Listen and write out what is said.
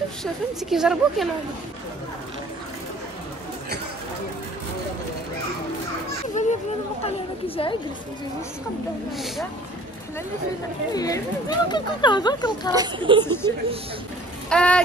فهمتي كيجربوا كينوضوا. بان لي بنادم بقى لي أنا كيجي يجلس ما تيجيش تقدم هنايا. حنا اللي فينا ديما كنكون كنهضر كنلقى راسي.